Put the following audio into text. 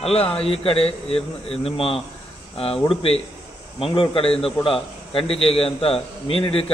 ಅಲ್ಲ, ಈ ಕಡೆ ನಿಮ್ಮ ಉಡುಪಿ, ಮಂಗಳೂರು ಕಡೆಯಿಂದ ಕೂಡ ಖಂಡಿಗೆಗೆ ಅಂತ ಮೀನು.